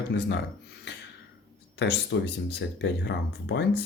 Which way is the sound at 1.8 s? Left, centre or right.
Left.